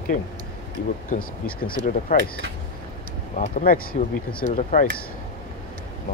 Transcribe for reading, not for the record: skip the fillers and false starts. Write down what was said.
King, he would be considered a Christ. Malcolm X, he would be considered a Christ.